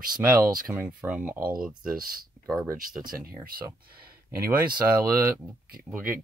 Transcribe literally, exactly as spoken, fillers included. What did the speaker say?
Smells coming from all of this garbage that's in here. So anyways, uh, we'll get